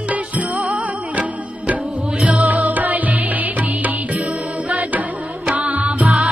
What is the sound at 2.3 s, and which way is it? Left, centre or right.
Music, right.